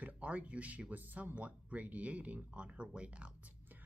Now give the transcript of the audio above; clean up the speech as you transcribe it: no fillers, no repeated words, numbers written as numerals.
Could argue she was somewhat radiating on her way out.